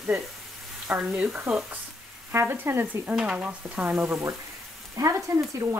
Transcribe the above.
That are new cooks have a tendency, oh no, I lost the thyme overboard, have a tendency to want